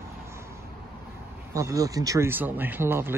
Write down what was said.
Lovely looking trees, aren't they? Lovely.